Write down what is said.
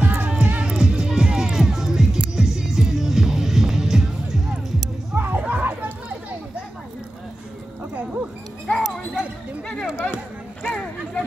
Okay. Woo.